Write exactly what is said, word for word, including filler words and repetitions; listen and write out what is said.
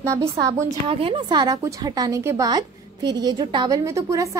जितना भी साबुन झाग है ना सारा कुछ हटाने के बाद फिर ये जो टावल में तो पूरा।